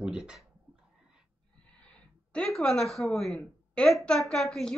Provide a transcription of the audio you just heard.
Будет. Тыква на Хэллоуин — это как.